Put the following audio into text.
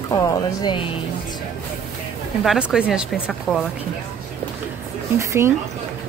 Cola, gente. Tem várias coisinhas de Pensacola aqui. Enfim.